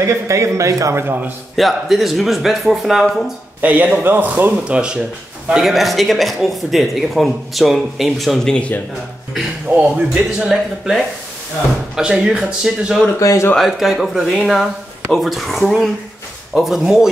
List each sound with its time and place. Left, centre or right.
0.3 s speech: right
0.9 s a man's voice: right
1.6 s speech: centre
3.6 s a man's voice: right
4.6 s speech: centre
5.5 s speech: centre
8.5 s speech: centre
9.8 s speech: centre
13.2 s speech: left
13.6 s speech: centre